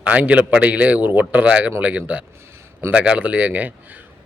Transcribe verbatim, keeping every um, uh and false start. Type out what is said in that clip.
ஆங்கில படையிலே ஒரு ஒற்றராக நுழைகின்றார். அந்த காலத்துலேயேங்க.